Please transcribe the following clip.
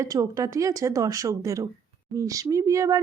চোখ টাটিয়েছে দর্শকদেরও। মিশমি বিয়েবাড়ি।